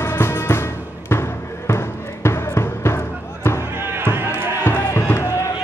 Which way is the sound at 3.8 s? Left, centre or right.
Right.